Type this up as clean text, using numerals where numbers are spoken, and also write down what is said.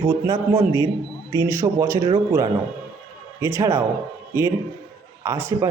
ভূতনাথ মন্দির 300 বছরেরও পুরানো। এছাড়াও এর আশেপাশে।